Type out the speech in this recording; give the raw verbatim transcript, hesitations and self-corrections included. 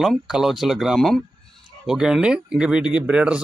కలవచర్ల గ్రామం. ఓకే అండి. ఇంకా వీటికి బ్రీడర్స్.